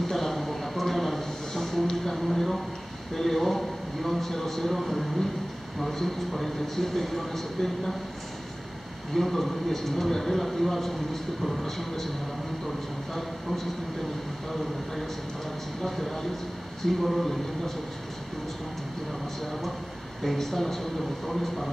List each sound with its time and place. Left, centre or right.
0.0 s a sound: centre
5.8 s speech: centre
9.1 s a man's voice: centre
15.8 s speech: centre
20.2 s speech: centre